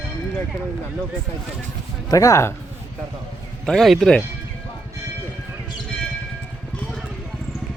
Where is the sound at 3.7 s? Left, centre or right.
Centre.